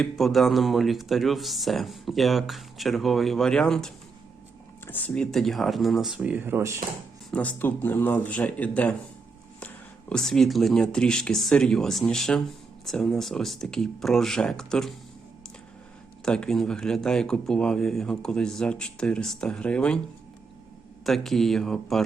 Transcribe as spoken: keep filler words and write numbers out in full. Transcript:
По даному ліхтарю все. Як черговий варіант, світить гарно на свої гроші. Наступне в нас вже іде освітлення трішки серйозніше. Це у нас ось такий прожектор. Так він виглядає. Купував я його колись за чотириста гривень. Такі його.